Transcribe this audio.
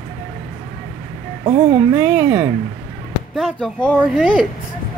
Oh man, that's a hard hit.